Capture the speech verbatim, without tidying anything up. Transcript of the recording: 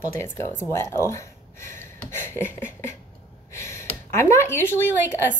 Days ago as well. I'm not usually like a